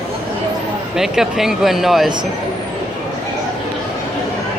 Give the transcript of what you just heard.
Make a penguin noise.